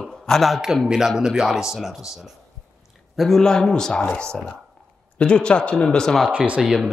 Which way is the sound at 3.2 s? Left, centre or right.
Centre.